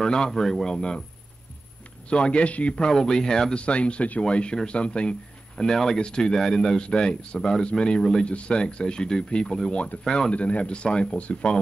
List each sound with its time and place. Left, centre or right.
0.0 s speech: centre
2.0 s speech: centre
2.7 s speech: centre
10.3 s speech: left